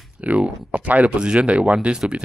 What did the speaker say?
You apply the position that you want this to be.